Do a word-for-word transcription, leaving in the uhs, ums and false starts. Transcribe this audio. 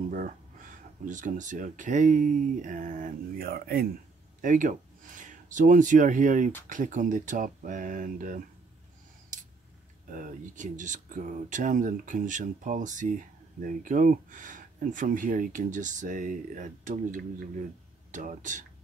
I'm just gonna say okay, and we are in. There we go. So once you are here, you click on the top and uh, uh, you can just go terms and condition policy. There you go. And from here you can just say uh, w w w dot.